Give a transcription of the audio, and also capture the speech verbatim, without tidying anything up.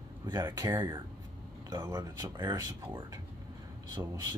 We got a carrier uh, lending some air support. So we'll see.